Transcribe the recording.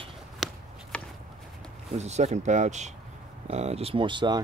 There's the second pouch, just more socks.